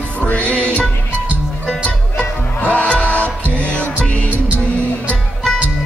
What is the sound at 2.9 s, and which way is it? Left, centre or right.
Music, left.